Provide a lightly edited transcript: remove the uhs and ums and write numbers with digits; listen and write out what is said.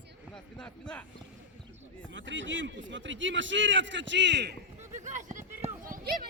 Спина, спина, спина! Смотри Димку, смотри. Дима, шире отскочи! Дима.